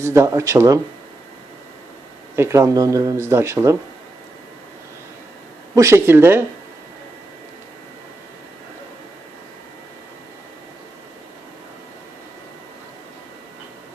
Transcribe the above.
De açalım. Ekran döndürmemizi de açalım. Bu şekilde.